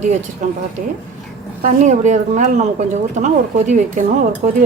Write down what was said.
வச்சுருக்கேன் பாட்டி. தண்ணி அப்படி அதுக்கு மேலே நம்ம கொஞ்சம் ஊற்றினா ஒரு கொதி வைக்கணும். ஒரு கொதி.